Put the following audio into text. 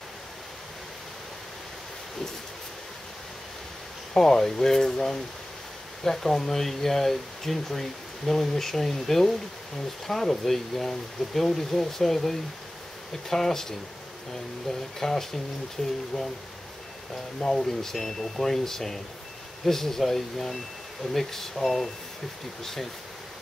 Hi, we're back on the Gindri milling machine build, and as part of the build is also the casting, and casting into moulding sand or green sand. This is a mix of 50%